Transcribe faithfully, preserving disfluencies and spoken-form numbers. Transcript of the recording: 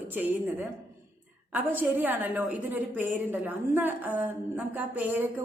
ചെയ്യുന്നത്. അപ്പൊ ശരിയാണല്ലോ, ഇതിനൊരു പേരുണ്ടല്ലോ. അന്ന് നമുക്ക് ആ പേരൊക്കെ.